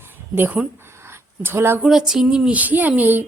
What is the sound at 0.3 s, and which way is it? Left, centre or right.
Speech, right.